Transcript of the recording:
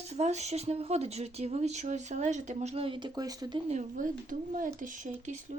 У вас щось не виходить в житті, ви від чогось залежите, можливо, від якоїсь людини, ви думаєте, що якісь люди.